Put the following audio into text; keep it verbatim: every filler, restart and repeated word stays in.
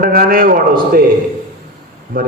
ఉండగానే వాడు వస్తే మరి.